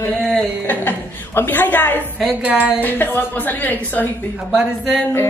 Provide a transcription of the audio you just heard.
Hey. Waambie hi guys. Hey guys. Wasalimie na Kiswahili. Habari zenu?